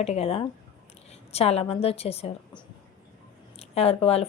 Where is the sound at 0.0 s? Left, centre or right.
Left.